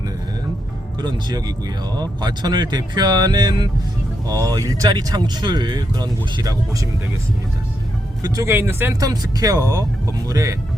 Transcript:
있는 그런 지역이고요. 과천을 대표하는 일자리 창출 그런 곳이라고 보시면 되겠습니다. 그쪽에 있는 센텀스퀘어 건물에